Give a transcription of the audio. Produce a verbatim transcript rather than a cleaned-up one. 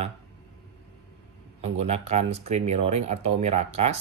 Menggunakan screen mirroring atau Miracast.